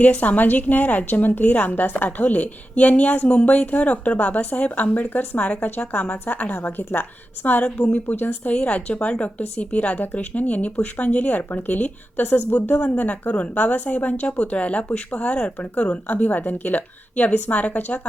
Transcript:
सामाजिक न्याय राज्यमंत्री रामदास आठवले यांनी आज मुंबई इथं डॉक्टर बाबासाहेब आंबेडकर स्मारकाच्या कामाचा आढावा घेतला. स्मारक भूमिपूजनस्थळी राज्यपाल डॉक्टर CP Radhakrishnan यांनी पुष्पांजली अर्पण केली. तसंच बुद्धवंदना करून बाबासाहेबांच्या पुतळ्याला पुष्पहार अर्पण करून अभिवादन केलं. यावेळी स्मारकाच्या.